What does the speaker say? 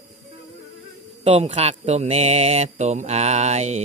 ต้มคักต้มแน่ต้มอาย